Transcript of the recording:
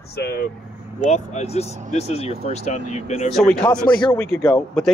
So, Wolf, this isn't your first time that you've been over here So we caught somebody here a week ago, but they